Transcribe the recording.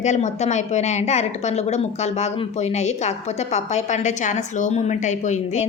మొత్తం అయిపోయినాయంటే అరటి పండ్లు కూడా ముక్కాలు భాగం పోయినాయి. కాకపోతే పప్పాయి పండే చాలా స్లో మూమెంట్ అయిపోయింది.